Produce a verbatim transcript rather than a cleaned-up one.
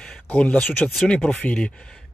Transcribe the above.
Con l'associazione Profili.